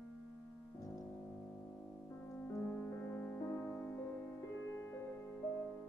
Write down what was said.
(no speech)